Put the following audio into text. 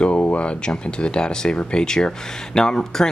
Go jump into the Datasaver page here. Now I'm currently